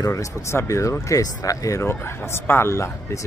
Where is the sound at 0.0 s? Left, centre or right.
Left.